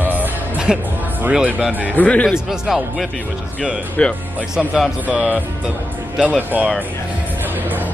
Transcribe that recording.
Really bendy. Really? But it's not whippy, which is good. Yeah. Like sometimes with the deadlift bar,